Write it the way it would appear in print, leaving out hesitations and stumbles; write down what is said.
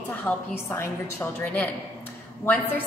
To help you sign your children in. Once they're